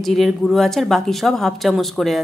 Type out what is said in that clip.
জিরের গুঁড়ো আছে, আর বাকি সব হাফ চামচ করে আছে।